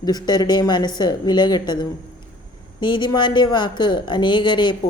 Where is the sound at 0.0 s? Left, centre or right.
Centre.